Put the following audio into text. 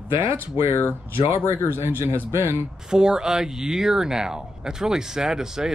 That's where Jawbreaker's engine has been for a year now. That's really sad to say.